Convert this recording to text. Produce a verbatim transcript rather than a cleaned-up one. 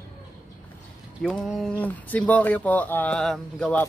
Yung simboryo po, um, gawa